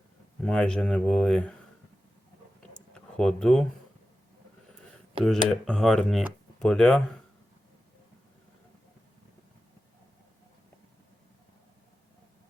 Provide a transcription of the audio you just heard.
Майже не були в ходу. Дуже гарні поля.